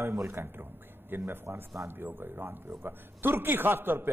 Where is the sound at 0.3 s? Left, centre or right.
Right.